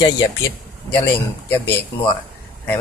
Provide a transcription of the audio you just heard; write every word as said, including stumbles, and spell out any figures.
อย่าเหยียบผิดอย่าเร่งอย่าเบรกมั่วให้